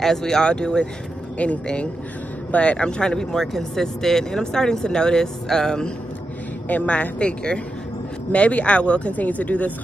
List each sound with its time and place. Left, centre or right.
0.0 s speech: centre
1.4 s speech: left; by 5.9 s centre
6.7 s speech: left